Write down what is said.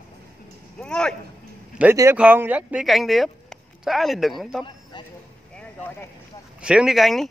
Đấy tiếp không, dắt đi canh tiếp. Sao lại đừng tóc. Xiếng đi canh đi.